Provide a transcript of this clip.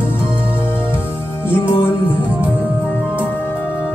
이 못난.